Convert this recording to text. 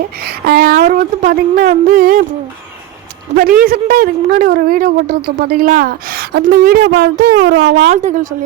அவர் வந்து பார்த்தீங்கன்னா வந்து இப்போ ரீசெண்டாக இதுக்கு முன்னாடி ஒரு வீடியோ போட்டிருந்தோம் பார்த்தீங்களா? அந்த வீடியோ பார்த்து ஒரு வாழ்த்துக்கள் சொல்லி.